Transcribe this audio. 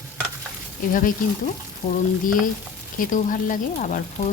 এভাবে কিন্তু ফোড়ন দিয়ে খেতেও ভাল লাগে, আবার ফোড়ন।